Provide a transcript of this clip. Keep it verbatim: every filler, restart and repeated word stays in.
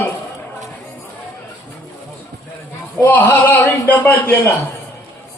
ઓહાર આવીને દબાઈ ગયેલા.